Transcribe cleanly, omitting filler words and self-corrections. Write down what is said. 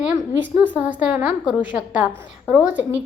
विष्णू सहस्त्रनाम करू शकता. रोज.